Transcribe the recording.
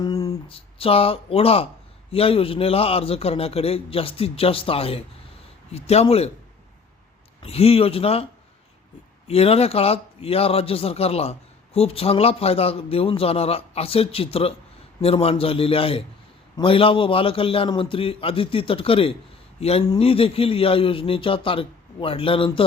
ओढा या योजनेला अर्ज करण्याकडे जास्तीत जास्त आहे. त्यामुळे ही योजना येणाऱ्या काळात या राज्य सरकारला खूप चांगला फायदा देऊन जाणारा असे चित्र निर्माण झालेले आहे. महिला व बालकल्याण मंत्री आदिती तटकरे यांनी देखील या योजनेच्या तारीख वाढल्यानंतर.